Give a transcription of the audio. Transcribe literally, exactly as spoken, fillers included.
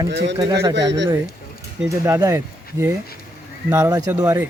आणि चेक करण्यासाठी आलेलो आहे. हे जे दादा आहेत, हे नारळाच्या द्वारे.